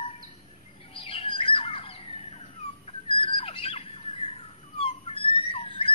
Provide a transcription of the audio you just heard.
(no speech)